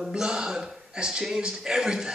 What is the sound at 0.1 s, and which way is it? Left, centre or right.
A woman's voice, centre.